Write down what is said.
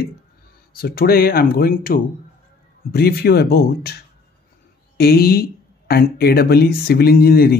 So today I'm going to brief you about AE and AEE Civil Engineering.